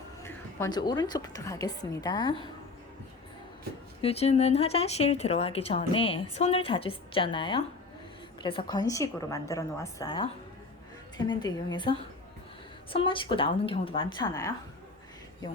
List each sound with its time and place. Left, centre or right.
0.2 s a woman's voice: centre
4.0 s a woman's voice: left
11.3 s a woman's voice: centre